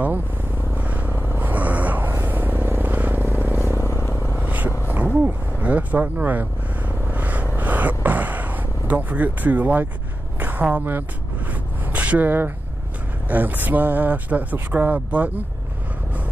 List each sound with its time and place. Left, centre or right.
0.7 s vehicle: right
3.6 s vehicle: left
4.4 s vehicle: right
4.6 s a sound: left
5.2 s speech: right
7.1 s vehicle: right
7.5 s a sound: right
13.3 s speech: right